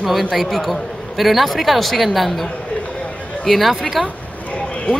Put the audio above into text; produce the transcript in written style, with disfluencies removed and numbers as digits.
90 y pico. Pero en África lo siguen dando. Y en África,